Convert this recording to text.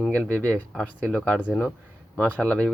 Single baby আসছিল কার যেন। মাশাআল্লাহ বেবি।